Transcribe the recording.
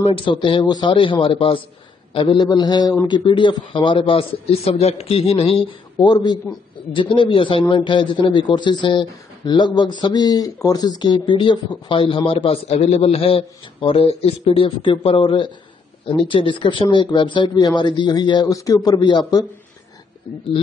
होते हैं वो सारे हमारे पास अवेलेबल हैं। उनकी पीडीएफ हमारे पास इस सब्जेक्ट की ही नहीं और भी जितने भी असाइनमेंट हैं, जितने भी कोर्सेज हैं, लगभग सभी कोर्सेज की पीडीएफ फाइल हमारे पास अवेलेबल है। और इस पीडीएफ के ऊपर और नीचे डिस्क्रिप्शन में एक वेबसाइट भी हमारी दी हुई है, उसके ऊपर भी आप।